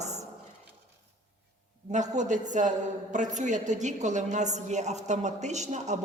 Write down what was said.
Знаходиться, працює тоді, коли в нас є автоматична або